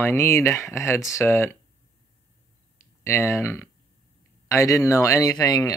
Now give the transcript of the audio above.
I need a headset, and I didn't know anything